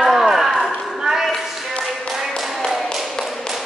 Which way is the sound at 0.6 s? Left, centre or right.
Centre.